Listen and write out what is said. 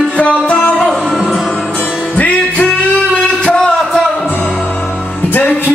ことも憎むことでき。